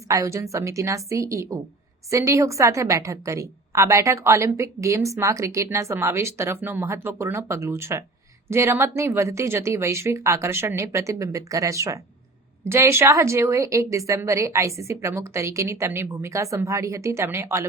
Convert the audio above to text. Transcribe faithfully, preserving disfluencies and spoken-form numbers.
આયોજન સમિતિના CEO સિન્ડી hook સાથે બેઠક કરી. આ બેઠક ઓલિમ્પિક ગેમ્સમાં ક્રિકેટના સમાવેશ તરફનું મહત્વપૂર્ણ પગલું છે, જે રમતની વધતી જતી વૈશ્વિક આકર્ષણને પ્રતિબિંબિત કરે છે. જય શાહ, જેઓએ એક ડિસેમ્બરે આઈસીસી પ્રમુખ તરીકેની તેમની ભૂમિકા સંભાળી હતી, તેમણે.